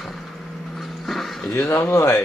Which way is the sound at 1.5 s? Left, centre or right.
Left.